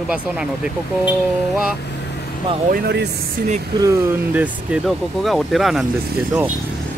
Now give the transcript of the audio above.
場所なので、ここはまあお祈りしに来るんですけど、ここがお寺なんですけど。